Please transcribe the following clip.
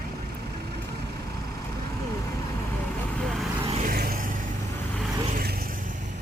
(no speech)